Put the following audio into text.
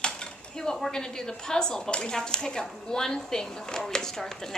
Hey, what we're going to do the puzzle, but we have to pick up one thing before we start the next.